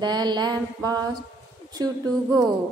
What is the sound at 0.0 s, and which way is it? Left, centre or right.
Speech, centre.